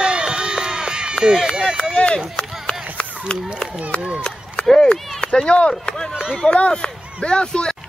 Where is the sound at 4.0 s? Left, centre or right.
Right.